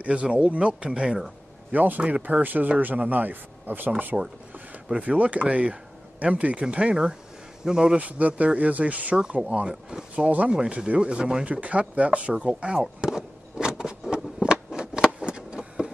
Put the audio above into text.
Is an old milk container. You also need a pair of scissors and a knife of some sort. But if you look at a empty container, you'll notice that there is a circle on it. So all I'm going to do is I'm going to cut that circle out.